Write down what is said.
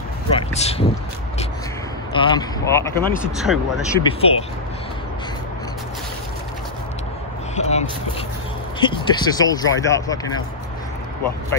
Right. Well, I can only see two where there should be four. This is all dried up, fucking hell. Well,